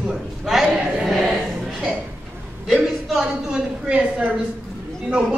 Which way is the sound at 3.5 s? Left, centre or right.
Centre.